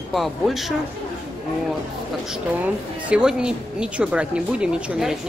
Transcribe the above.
Побольше. Вот. Так что сегодня ничего брать не будем, ничего мерить не.